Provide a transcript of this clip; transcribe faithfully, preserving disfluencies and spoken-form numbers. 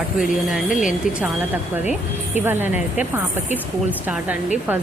వీడియోనే అండి, లెంత్ చాలా తక్కువది. ఇవాళనైతే పాపకి స్కూల్ స్టార్ట్ అండి. ఫస్ట్.